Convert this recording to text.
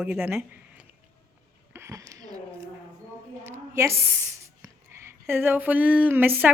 ಹೋಗಿದ್ದಾನೆ. ಎಸ್, ಇದು full mess.